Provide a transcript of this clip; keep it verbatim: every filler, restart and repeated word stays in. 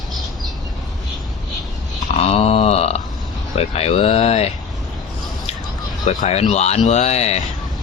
อ๋อ กล้วยไข่เว้ย กล้วยไข่หวานๆเว้ย